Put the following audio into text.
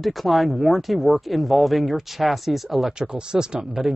Decline warranty work involving your chassis electrical system. But